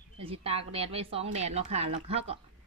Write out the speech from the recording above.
ก็สิตากแดดไว้สองแดดแล้วค่ะ แล้วเฮาก็